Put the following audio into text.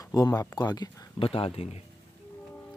वो हम आपको आगे बता देंगे।